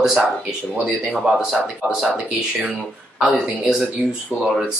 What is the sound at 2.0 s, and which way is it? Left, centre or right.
Speech, right.